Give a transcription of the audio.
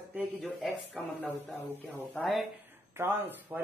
सकते हैं कि जो x का मतलब होता है वो क्या होता है, ट्रांसफर।